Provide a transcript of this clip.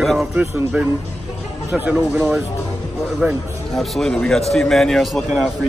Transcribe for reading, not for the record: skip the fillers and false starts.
After us and been such an organised event. Absolutely. We got Steve Manios looking out for